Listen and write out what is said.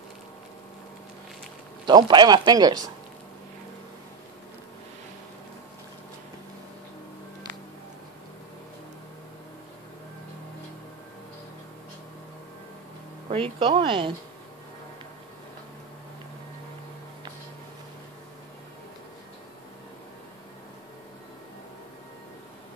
Don't bite my fingers. Where are you going?